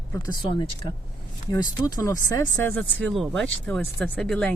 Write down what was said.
Проти сонечка. І ось тут воно все-все зацвіло. Бачите, ось це все біленьке.